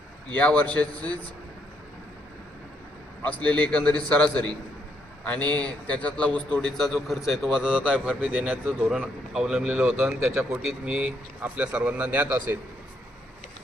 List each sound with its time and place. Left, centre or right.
0.3 s a man's voice: centre
3.2 s a man's voice: centre
9.3 s speech: centre; by 10.6 s right
10.8 s speech: centre